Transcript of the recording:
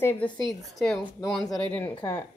Save the seeds too, the ones that I didn't cut.